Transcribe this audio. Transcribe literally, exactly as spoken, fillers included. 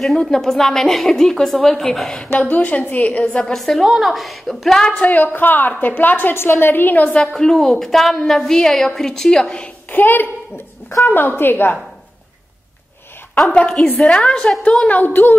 Trenutno poznam ene ljudi, ko so veliki navdušenci za Barcelono, plačajo karte, plačajo članarino za klub, tam navijajo, kričijo, ker, kaj ima od tega? Ampak izraža to navdušenje.